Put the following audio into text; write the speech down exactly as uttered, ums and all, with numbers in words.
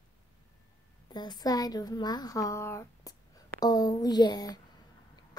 The side of my heart. Oh yeah.